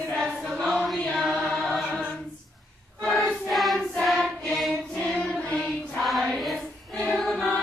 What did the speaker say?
Thessalonians, 1st and 2nd Timothy, Titus, Philemon.